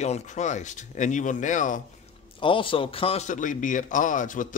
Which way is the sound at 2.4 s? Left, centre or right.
Left.